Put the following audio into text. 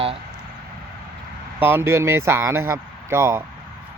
ตอนเดือนเมษานะครับ ก็